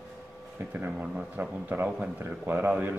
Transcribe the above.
Ahí tenemos nuestra punta de la aguja entre el cuadrado y el